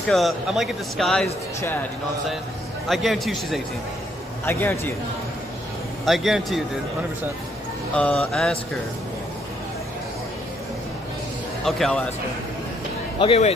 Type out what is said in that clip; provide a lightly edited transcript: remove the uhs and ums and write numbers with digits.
I'm like a disguised Chad, you know what I'm saying? I guarantee you she's 18. I guarantee you. I guarantee you, dude. 100%. Ask her. Okay, I'll ask her. Okay, wait.